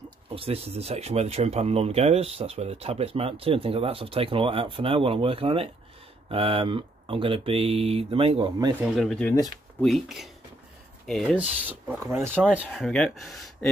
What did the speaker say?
Also, this is the section where the trim panel normally goes. That's where the tablets mount to and things like that. So I've taken all that out for now while I'm working on it. I'm going to be, the main thing I'm going to be doing this week is, walk around the side, here we go,